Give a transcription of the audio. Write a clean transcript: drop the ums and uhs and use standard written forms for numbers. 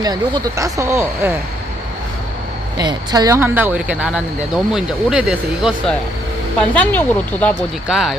요것도 따서 예, 촬영한다고 이렇게 놔놨는데 너무 이제 오래돼서 익었어요. 관상용으로 두다 보니까.